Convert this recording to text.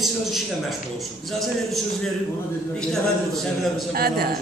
Öz işi ilə məşğul olsun. İcazə verin, söz verin. İlk dəfədir səhv eləmirəmsə. Hə də.